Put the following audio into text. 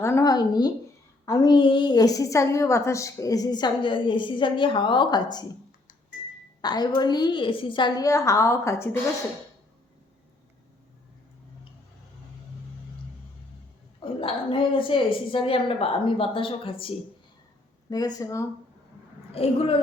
লাগানো হয়নি। আমি এসি চালিয়ে বাতাস, এসি চালিয়ে হাওয়াও খাচ্ছি। তাই বলি এসি চালিয়ে হাওয়াও খাচ্ছি, দেখেছো? ওই লাগানো হয়ে গেছে, এসি চালিয়ে আমি বাতাসও খাচ্ছি, দেখেছো? এইগুলো।